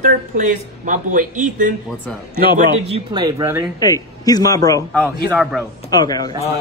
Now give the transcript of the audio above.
Third place, my boy Ethan. What's up? No, bro. What did you play, brother? Hey, he's my bro. Oh, he's our bro. Okay.